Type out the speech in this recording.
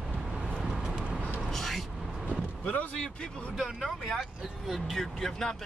Hide. For those of you people who don't know me, you have not been.